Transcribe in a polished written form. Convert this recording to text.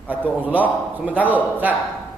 Atau uzlah sementara. Sat.